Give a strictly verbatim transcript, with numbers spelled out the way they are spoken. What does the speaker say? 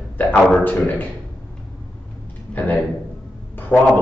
The outer tunic. And they probably